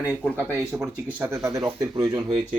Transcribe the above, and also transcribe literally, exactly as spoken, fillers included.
কলকাতায় এসে পরে চিকিৎসাতে তাদের রক্তের প্রয়োজন হয়েছে।